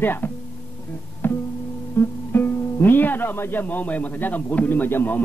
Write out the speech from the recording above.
Yan n'i y'a dɔn a ma diya maa o maa ye, masajan ka npogo donni ma diya maa o maa.